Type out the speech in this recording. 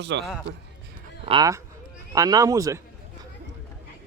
આ નામ શું છે?